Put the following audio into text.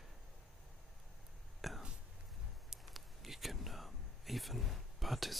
You can um, even participate.